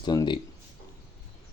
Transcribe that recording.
ఉంది.